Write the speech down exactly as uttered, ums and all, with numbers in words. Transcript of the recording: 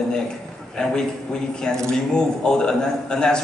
Neck, and we, we can remove all the unnecessary.